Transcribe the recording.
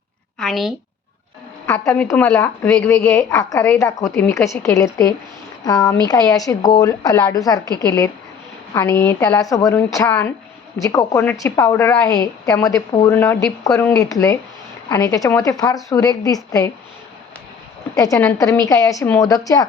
आणि आता मी तुम्हाला वेगवेगळे आकारही दाखवते मी कसे केलेत ते. मी काही असे गोल लाडूसारखे केलेत आणि त्याला असं वरून छान जी कोकोनटची पावडर आहे त्यामध्ये पूर्ण डीप करून घेतले आणि त्याच्यामुळे ते फार सुरेख दिसते. त्याच्यानंतर मी काही असे मोदकचे.